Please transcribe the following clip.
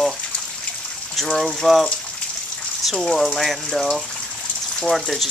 Drove up to Orlando for the.